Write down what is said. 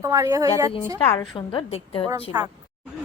তোমার ইয়ে হয়ে যাচ্ছে, যাতে জিনিসটা আরো সুন্দর দেখতে হচ্ছিল। থাক।